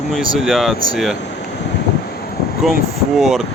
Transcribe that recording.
Шумоізоляція, комфорт.